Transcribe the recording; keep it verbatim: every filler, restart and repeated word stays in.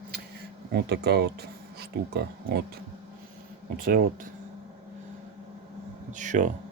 Отака от штука. От. Оце от що?